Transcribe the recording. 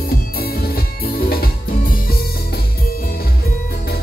(no speech)